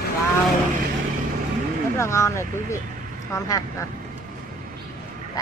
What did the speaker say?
Wow, rất là ngon này quý vị, ngon ha.